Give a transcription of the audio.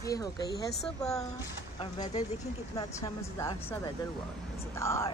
ये हो गई है सुबह और वेदर देखें कितना अच्छा मज़ेदार सा वेदर हुआ, मज़ेदार।